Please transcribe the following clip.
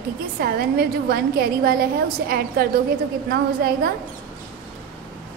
ठीक है, 7 में जो 1 कैरी वाला है उसे ऐड कर दोगे तो कितना हो जाएगा?